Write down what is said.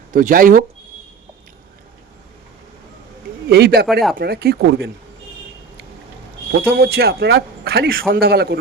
তো যাই হোক, এই ব্যাপারে আপনারা কি করবেন? প্রথম হচ্ছে আপনারা খালি সন্ধ্যাবেলা করবেন।